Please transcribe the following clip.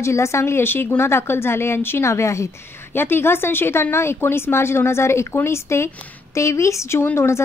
जिल्हा सांगली अशी गुन्हा दाखल झाले यांची नावे आहेत. या तिघा संशयितांना 19 मार्च 2019 ते 23 जून 2000.